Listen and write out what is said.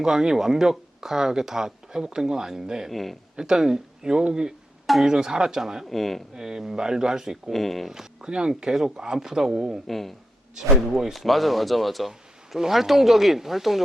건강이 완벽하게 다 회복된 건 아닌데 일단 여기 일은 살았잖아요. 예, 말도 할 수 있고 그냥 계속 아프다고 집에 누워 있으면 맞아. 좀 활동적인.